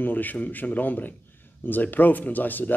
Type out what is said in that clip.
mol de Schemedon brinjen. Un see proowt un sajcht see: